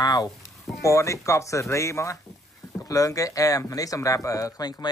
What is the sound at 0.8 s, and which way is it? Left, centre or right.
Speech, left.